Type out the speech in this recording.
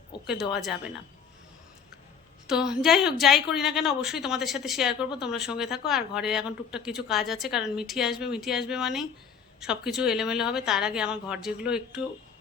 ওকে দেওয়া যাবে না। তো যাই হোক, যাই করি না কেন অবশ্যই তোমাদের সাথে শেয়ার করবো, তোমরা সঙ্গে থাকো। আর ঘরে এখন টুকটাক কিছু কাজ আছে, কারণ মিঠি আসবে, মিঠি আসবে মানেই সব কিছু এলোমেলো হবে। তার আগে আমার ঘর যেগুলো একটু